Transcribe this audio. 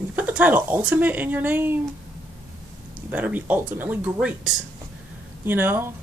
You put the title Ultimate in your name, you better be ultimately great, you know?